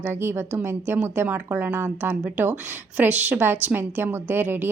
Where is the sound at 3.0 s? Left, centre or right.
Right.